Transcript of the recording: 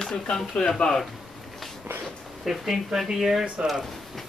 This will come through about 15, 20 years or?